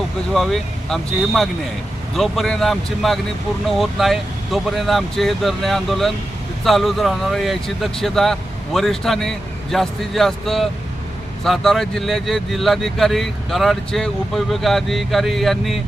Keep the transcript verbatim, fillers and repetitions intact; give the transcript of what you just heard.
चौकशी व्हावी, आमची ही मागणी आहे. जोपर्यंत आमची मागणी पूर्ण होत नाही, तोपर्यंत आमचे हे धरणे आंदोलन चालूच राहणार आहे. याची दक्षता वरिष्ठांनी जास्तीत जास्त सातारा जिल्ह्याचे जिल्हाधिकारी, कराडचे उपविभागाधिकारी यांनी.